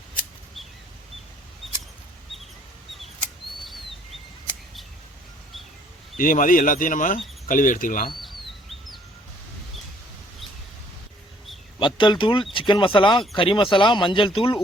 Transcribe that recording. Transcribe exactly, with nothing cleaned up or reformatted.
இதே மாதிரி எல்லாத்தையும் நம்ம கழுவி எடுத்துக்கலாம். வத்தல் தூள், சிக்கன் மசாலா, கறி மசாலா, மஞ்சள் தூள்.